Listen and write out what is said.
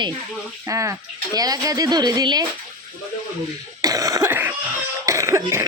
हा, याला कधी धुरी दिले?